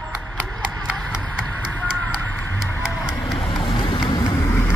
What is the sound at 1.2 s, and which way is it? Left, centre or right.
Music, left.